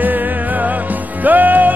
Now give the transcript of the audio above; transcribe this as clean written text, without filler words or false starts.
Go.